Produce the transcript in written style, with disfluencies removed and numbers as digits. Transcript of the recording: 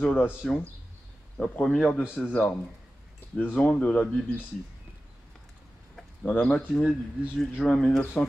Désolation, la première de ses armes, les ondes de la BBC. Dans la matinée du 18 juin 1900.